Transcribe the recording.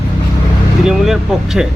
তৃণমূলের পক্ষে।